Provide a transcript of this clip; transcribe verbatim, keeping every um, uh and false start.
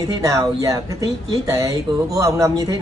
Như thế nào và cái trí trí tuệ của của ông Năm như thế.